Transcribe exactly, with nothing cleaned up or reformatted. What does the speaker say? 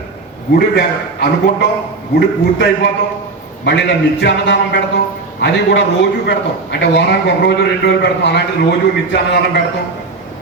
గుడి అనుకుంటాం, గుడి పూర్తి అయిపోతాం, మళ్ళీ దాన్ని నిత్య అన్నదానం పెడతాం. అది కూడా రోజు పెడతాం. అంటే వారానికి ఒక రోజు, రెండు రోజులు పెడతాం. అలాంటి రోజు నిత్య అన్నదానం పెడతాం.